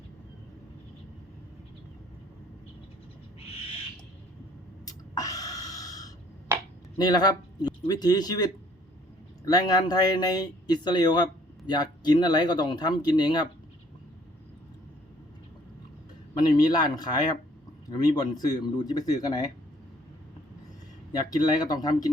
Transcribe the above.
นี่แหละครับ วิถีชีวิต แรงงานไทยในอิสราเอลครับ อยากกินอะไรก็ต้องทำกินเองครับ มันไม่มีร้านขายครับไม่มีบ่อนซื้อ ไม่รู้จะไปซื้อกันไหน อยากกินอะไรก็ต้องทำกิน